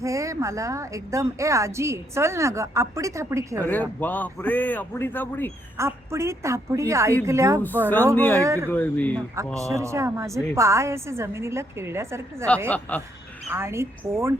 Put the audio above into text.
हे मला एकदम, "ए आजी, चल ना ग, आपडी थापडी अरे खेळूया." बाप रे, आपडी तापडी. आपडी थापडी किती ऐकल्या दिवसांनी बरोबर ऐकतोय मी. अक्षरशः माझे बापरे. पाय असे जमिनीला खिळल्यासारखे झाले आणि कोण.